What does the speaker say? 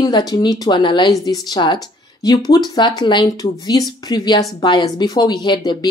That you need to analyze this chart, you put that line to these previous buyers before we had the